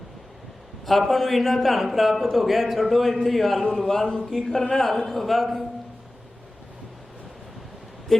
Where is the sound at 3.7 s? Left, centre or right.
Centre.